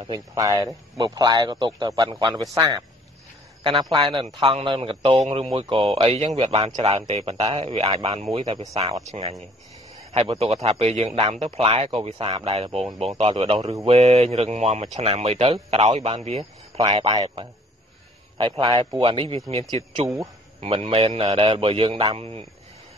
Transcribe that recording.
ឃើញផ្លែទេបើផ្លែក៏ទុកទៅប៉ិនគ្រាន់វាសាបកាលណាផ្លែនៅថង់នៅកតងឬមួយក៏អីចឹងវាអត់បានច្រើនទេប៉ុន្តែវាអាចបានមួយតែវាសាបអត់ឆ្ងាញ់ទេហើយបើទុកថាពេលយើងដាំទៅផ្លែក៏វាសាបដែរដំបូងតទៅដុះរឹសវែងរឹងមាំមួយឆ្នាំអីទៅក្រោយបានវាផ្លែបែបហើយផ្លែពួកអានេះវាមានជាតិជូរមិនមែនដែលបើយើងដាំ។